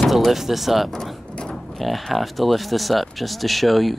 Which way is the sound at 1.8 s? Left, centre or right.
Centre.